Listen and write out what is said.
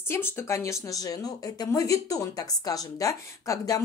Тем, что, конечно же, ну, это моветон, так скажем, да, когда